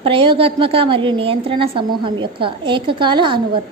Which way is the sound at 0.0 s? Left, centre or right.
Right.